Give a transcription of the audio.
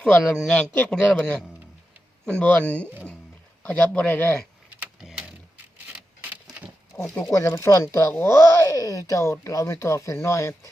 ส่วนแล้วแน่นเจ๊กคนนี้ละบัดนี้ มันบ่อัน ขยับบ่ได้เด้ แม่น ของตู้กล้วยจะมาซ่อนตอกโอ้ยเจ้าเราไม่ตอกเส้นน้อย